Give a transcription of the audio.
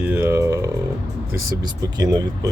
Ти собі спокійно відпочинеш.